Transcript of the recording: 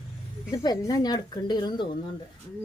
ഇതിപ്പോ എല്ലാം ഞാൻ എടുക്കേണ്ടി വരും തോന്നുന്നുണ്ട്.